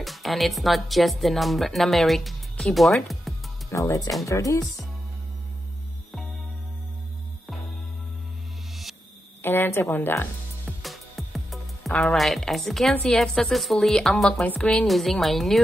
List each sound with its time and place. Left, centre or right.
0.0 s speech: centre
3.7 s speech: left
9.4 s a woman's voice: left
10.8 s music: centre
11.9 s speech: centre
14.4 s speech: left
14.9 s speech: centre